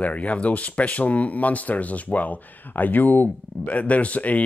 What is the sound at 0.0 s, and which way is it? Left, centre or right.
Speech, left.